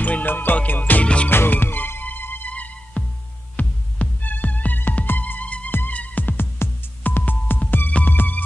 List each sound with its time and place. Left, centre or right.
0.0 s music: left
1.0 s music: left
1.3 s music: left
2.5 s music: left
5.7 s music: left
7.0 s throbbing: left
8.1 s music: left